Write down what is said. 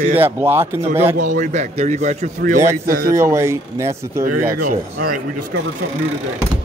See that block in the back? So don't go all the way back. There you go. That's your 308. That's the 308, and that's the 30-06. There you go. All right, we discovered something new today.